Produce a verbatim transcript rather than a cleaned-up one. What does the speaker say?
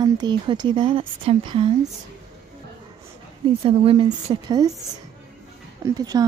And the hoodie there, that's ten pounds. These are the women's slippers and pyjamas.